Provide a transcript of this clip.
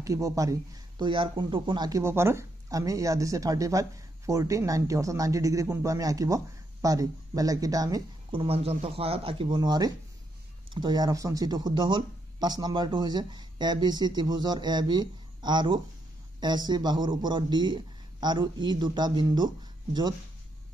আঁকিব পাৰি। তো ইয়াৰ কোনটো কোণ আঁকিব পাৰোঁ আমি? ইয়াত দিছে 35, 40, 90, অৰ্থাৎ 90 ডিগ্ৰী কোণটো আমি আঁকিব পাৰি। বেলেগকেইটা আমি কোনো যন্ত্ৰৰ সহায়ত আঁকিব নোৱাৰি। তো ইয়াৰ অপশ্যন চিটো শুদ্ধ হ'ল। 5 নম্বৰটো হৈছে ABC ত্ৰিভুজৰ AB আৰু AC বাহুৰ ওপৰত ডি আৰু ই দুটা বিন্দু য'ত।